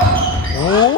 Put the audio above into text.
오?